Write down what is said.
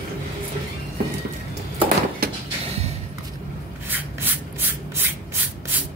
(no speech)